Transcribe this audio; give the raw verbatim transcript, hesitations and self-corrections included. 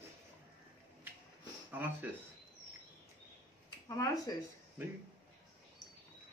আমার শেষ। আমারও শেষ। দেখি।